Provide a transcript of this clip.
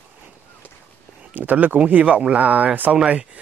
Cháu Lực cũng hy vọng là sau này.